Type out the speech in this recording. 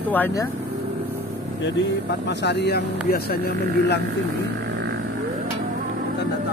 Tuanya. Jadi Padmasari yang biasanya menjulang tinggi, kita tidak tahu.